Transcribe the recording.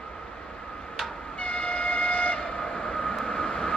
(no speech)